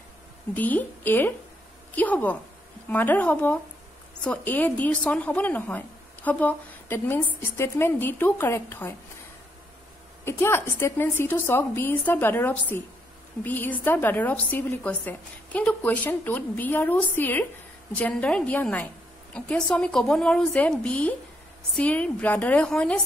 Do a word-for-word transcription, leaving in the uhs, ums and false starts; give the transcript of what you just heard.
D এৰ কি হ'ব? মাদাৰ হ'ব। চ' এ ডিৰ চন হ'ব নে নহয়? হ'ব। That means statement ditto correct হয়। এতিয়া ষ্টেটমেণ্ট চিটো চাওক, B is the brother of C. B is the brother of C বুলি কৈছে, কিন্তু কুৱেশ্যনটোত বি আৰু চিৰ জেণ্ডাৰ দিয়া নাই। অ'কে, চ' আমি ক'ব নোৱাৰো যে বি চিৰ ব্ৰাদাৰে হয় নে।